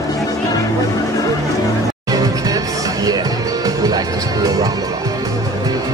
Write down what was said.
Yeah, we like to screw around a lot.